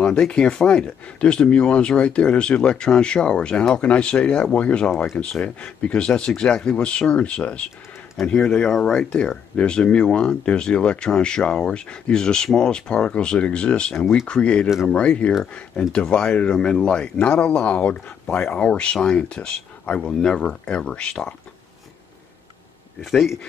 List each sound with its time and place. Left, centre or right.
0.0 s speech: centre
13.9 s speech: centre
14.2 s speech: centre